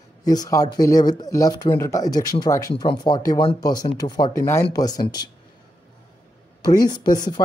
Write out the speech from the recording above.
is heart failure with left ventricular ejection fraction from 41% to 49%. Pre-specified